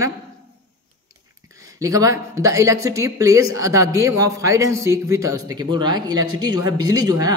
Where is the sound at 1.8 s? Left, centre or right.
Centre.